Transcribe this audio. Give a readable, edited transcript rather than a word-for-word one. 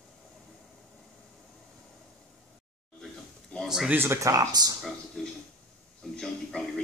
So these are the cops. Prostitution. Some junkie probably.